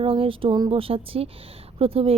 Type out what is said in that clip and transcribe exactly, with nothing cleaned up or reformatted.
রঙের স্টোন বসাচ্ছি। প্রথমে।